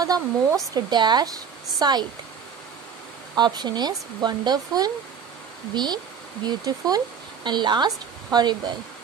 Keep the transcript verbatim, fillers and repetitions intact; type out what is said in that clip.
The most dash sight. Option is wonderful, B beautiful and last horrible.